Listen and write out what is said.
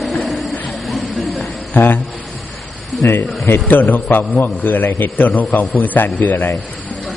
ฮะ เหตุต้นของความง่วงคืออะไรเหตุต้นของความฟุ้งซ่านคืออะไร?